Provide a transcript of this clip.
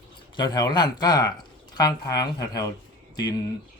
แถวๆ ร้านก๊าข้างตาง แถวๆ ตี๋น